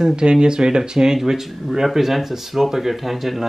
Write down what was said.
Instantaneous rate of change, which represents the slope of your tangent line.